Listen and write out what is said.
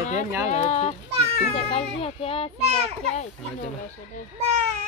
Thế nhá lại. Cái gì thế thì thế.